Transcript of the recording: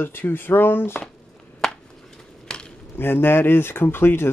The Two Thrones. And that is complete.